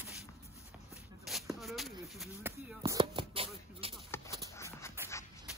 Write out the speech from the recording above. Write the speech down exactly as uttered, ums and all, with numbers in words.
Ah bah oui, mais c'est du multi, hein.